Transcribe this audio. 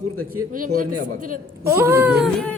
Buradaki kornea bak. Bu şekilde görünüyor.